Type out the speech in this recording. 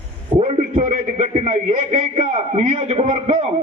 Cold storage కట్టిన ఏకైక నియోజకవర్గం.